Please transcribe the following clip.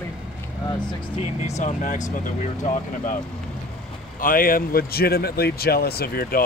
16 Nissan Maxima that we were talking about. I am legitimately jealous of your dog.